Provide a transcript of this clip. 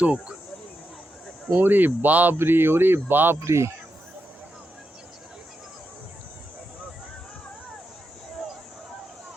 ওরে বাপ রে, ওরে বাপ রে।